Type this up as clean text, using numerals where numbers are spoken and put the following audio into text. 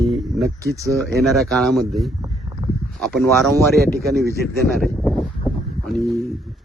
नक्कीच येणाऱ्या काळामध्ये आपण वारंवार या ठिकाणी व्हिजिट देणार आहे आणि.